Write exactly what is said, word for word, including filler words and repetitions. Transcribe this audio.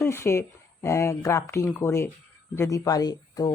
সে grafting করে যদি পারে তো।